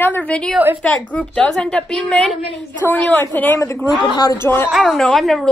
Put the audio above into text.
Another video, if that group does end up being made, telling you like the name of the group and how to join. I don't know. I've never